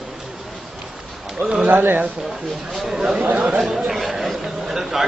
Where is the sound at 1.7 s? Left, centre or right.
Right.